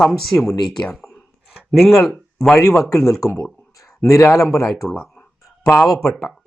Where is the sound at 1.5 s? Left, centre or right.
Centre.